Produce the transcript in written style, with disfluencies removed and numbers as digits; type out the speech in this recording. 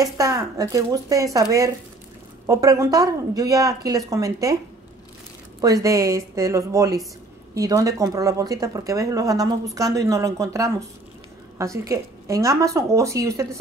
El que guste saber o preguntar, yo ya aquí les comenté pues de los bolis y dónde compro las bolsitas, porque a veces los andamos buscando y no lo encontramos. Así que en Amazon, o si ustedes